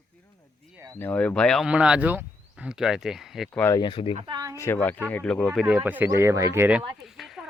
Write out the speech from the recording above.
ને હવે ભાઈ હમણાં જો શું કહેવાય તે એકવાર અહીંયા સુધી છે બાકી, એટલું રોપી દઈએ પછી જઈએ ભાઈ ઘેરે.